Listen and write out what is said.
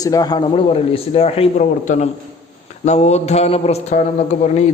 ഇസ്ലാഹാണ്. നമ്മൾ പറയില്ലേ ഇസ്ലാഹി പ്രവർത്തനം, നവോത്ഥാന പ്രസ്ഥാനം എന്നൊക്കെ പറഞ്ഞ്.